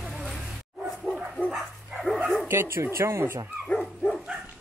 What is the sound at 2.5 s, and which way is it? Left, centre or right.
Speech, right.